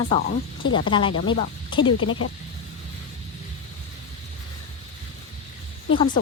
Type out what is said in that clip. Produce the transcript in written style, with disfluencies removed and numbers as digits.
2ที่เหลือเป็นอะไรเดี๋ยวไม่บอกแค่ดูกันนะครับ มีความสุข